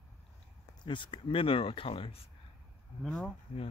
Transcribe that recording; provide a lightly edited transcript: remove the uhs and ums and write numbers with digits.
It's mineral colors. Mineral? Yeah.